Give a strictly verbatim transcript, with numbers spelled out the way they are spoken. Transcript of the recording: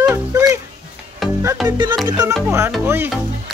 Uy, at bibilang kita ng kuhan. Uy.